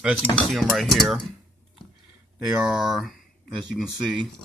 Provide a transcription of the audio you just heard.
As you can see them right here, they are, as you can see,